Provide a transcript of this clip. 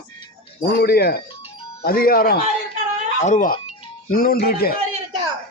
உன்னுடைய அதிகாரம் அருவா இன்னொன்று இருக்கே.